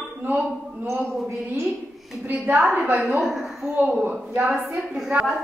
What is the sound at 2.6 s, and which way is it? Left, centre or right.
Speech, centre.